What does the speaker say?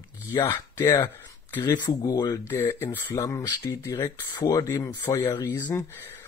Ja, der Griffugol, der in Flammen steht, direkt vor dem Feuerriesen.